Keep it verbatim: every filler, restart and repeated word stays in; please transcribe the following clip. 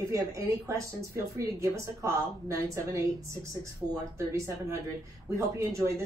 If you have any questions, feel free to give us a call, nine seven eight, six six four, three seven hundred. We hope you enjoyed this.